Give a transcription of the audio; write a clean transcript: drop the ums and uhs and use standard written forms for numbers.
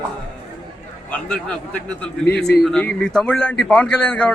వాళ్ళందరికీ నా కృతజ్ఞతలు తెలియజేసుకుంటున్నాను. మీ తమ్ముడు లాంటి పవన్ కళ్యాణ్.